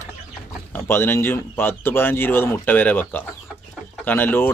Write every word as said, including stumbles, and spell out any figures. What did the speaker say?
പതിനഞ്ചും പത്ത് പതിനഞ്ച് ഇരുപത് മുട്ട വരെ വെക്കാം. കാരണം.